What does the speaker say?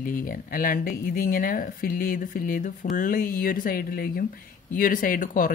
ചെയ്യാൻ. അല്ലാണ്ട് ഇതിങ്ങനെ ഫില്ല് ചെയ്ത് ഫില്ല് ചെയ്ത് ഫുള്ള് ഈ ഒരു സൈഡിലേക്കും ഈ ഒരു സൈഡ്.